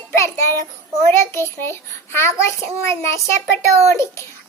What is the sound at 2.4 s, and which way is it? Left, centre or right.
Child singing, left.